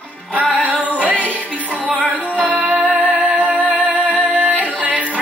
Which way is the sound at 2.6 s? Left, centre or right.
Right.